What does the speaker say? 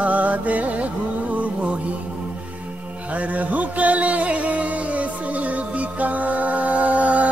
देहु मोहि हरहु कलेस विकार।